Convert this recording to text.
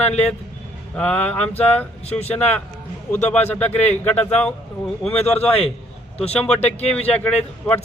आणलेत. आमचा शिवसेना उद्धव बाळासाहेब ठाकरे गटाचा उमेदवार जो आहे तो 100% विजयाकडे वाट.